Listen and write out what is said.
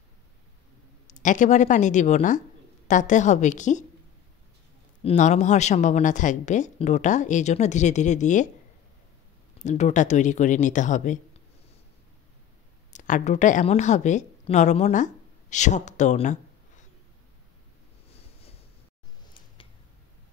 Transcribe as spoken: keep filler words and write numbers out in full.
একেবারে পানি দিব না, তাতে হবে কি নরম হওয়ার সম্ভাবনা থাকবে ডোটা, এই জন্য ধীরে ধীরে দিয়ে ডোটা তৈরি করে নিতে হবে। আর ডোটা এমন হবে নরমও না শক্তও না।